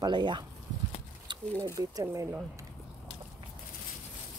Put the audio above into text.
Palaya. May bitter melon.